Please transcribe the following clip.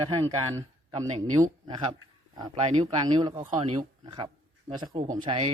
ระทั่งการตำแหน่งนิ้วนะครับปลายนิ้วกลางนิ้วแล้วก็ข้อนิ้วนะครับ เมื่อสักครู่ผมใช้